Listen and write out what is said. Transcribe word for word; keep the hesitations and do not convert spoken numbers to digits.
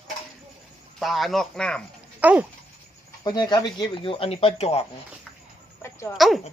ปลานอกน้ำ เอ้า ปลาใหญ่กลับไปเก็บอีกอยู่ อันนี้ปลาจอก ปลาจอก เอ้า